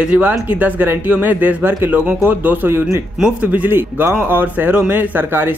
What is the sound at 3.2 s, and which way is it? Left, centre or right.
Speech, centre.